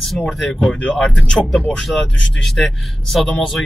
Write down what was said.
Ortaya koydu. Artık çok da boşluğa düştü. İşte sadomazo.